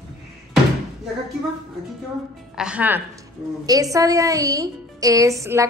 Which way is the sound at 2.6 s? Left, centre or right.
Centre.